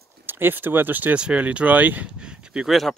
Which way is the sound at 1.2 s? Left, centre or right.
Centre.